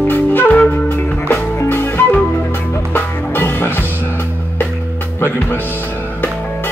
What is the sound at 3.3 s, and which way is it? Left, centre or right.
Music, left.